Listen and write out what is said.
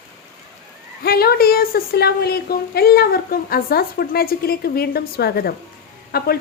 Hello dears, അസ്സലാമു അലൈക്കും. എല്ലാവർക്കും അസാസ് ഫുഡ് മാജിക്കിലേക്ക് വീണ്ടും സ്വാഗതം. അപ്പോൾ